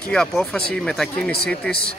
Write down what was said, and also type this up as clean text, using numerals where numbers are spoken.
Η απόφαση, η μετακίνησή της.